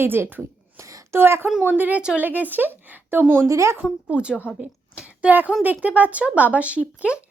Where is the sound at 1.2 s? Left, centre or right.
Right.